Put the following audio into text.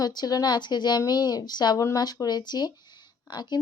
হচ্ছিল না আজকে যে আমি শ্রাবণ মাস করেছি। কিন্তু।